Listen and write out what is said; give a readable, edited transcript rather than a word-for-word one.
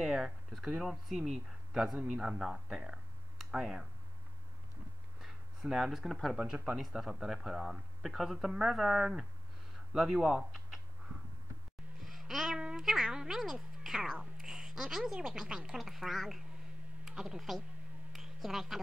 There. Just because you don't see me doesn't mean I'm not there. I am. So now I'm just going to put a bunch of funny stuff up that I put on because it's amazing. Love you all. Hello, my name is Carl, and I'm here with my friend Kermit the Frog. As you can see, he's a very fabulous.